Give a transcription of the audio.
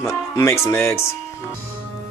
Make some eggs.